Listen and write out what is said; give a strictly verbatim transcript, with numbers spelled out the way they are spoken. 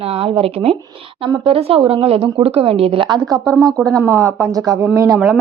நாள் வரைக்குமே நம்ம பெருசாக உரங்கள் எதுவும் கொடுக்க வேண்டியதில்லை. அதுக்கப்புறமா கூட நம்ம பஞ்சகாவியம், மீனமிலம்.